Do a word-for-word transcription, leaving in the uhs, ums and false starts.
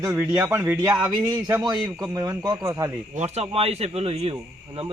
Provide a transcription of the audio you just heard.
તો વિડિયા પણ વિડિયા આવી હી સમો ઈ મન કોક ખાલી. વોટ્સઅપમાં આવી છે પેલું you number.